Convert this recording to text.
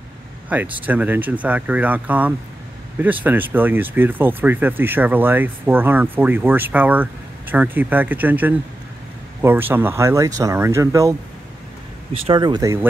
Hi, it's Tim at enginefactory.com. We just finished building this beautiful 350 Chevrolet 440 horsepower turnkey package engine. Go over some of the highlights on our engine build. We started with a